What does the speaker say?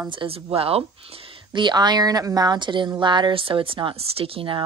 As well. The iron mounted in ladders so it's not sticking out.